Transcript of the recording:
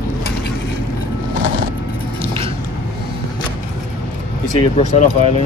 You see you brush that off, Eileen?